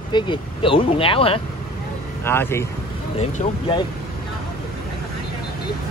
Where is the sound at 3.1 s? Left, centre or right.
Centre.